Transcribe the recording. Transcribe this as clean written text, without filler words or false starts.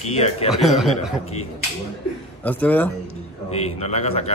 Aquí arriba, mira, aquí. ¿A usted, verdad? Sí, no la hagas sacar.